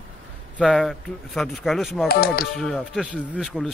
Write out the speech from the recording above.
Θα τους καλέσουμε ακόμα και σε αυτές τις δύσκολες.